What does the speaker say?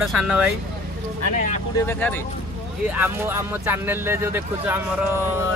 ସାନ ଭାଇ ମାନେ ଆକୁ ଟିକେ ଦେଖାରେ। ଆମ ଚ୍ୟାନେଲରେ ଯୋଉ ଦେଖୁଛ ଆମର।